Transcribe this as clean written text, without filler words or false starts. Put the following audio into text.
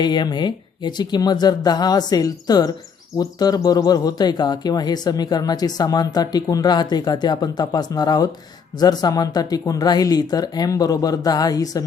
M हे याची किंमत जर 10 असेल तर उत्तर बरोबर होतंय का किंवा हे समीकरणाची समानता टिकून राहते का ते आपण तपासणार आहोत. जर समानता टिकून राहिली तर एम बरोबर 10 ही.